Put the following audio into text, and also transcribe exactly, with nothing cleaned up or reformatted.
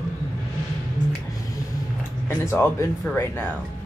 And it's all been for right now.